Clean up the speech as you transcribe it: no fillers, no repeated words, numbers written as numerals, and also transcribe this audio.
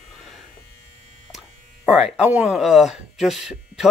All right, I want to just